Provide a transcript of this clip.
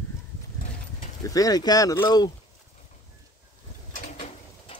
You're feeling kind of low.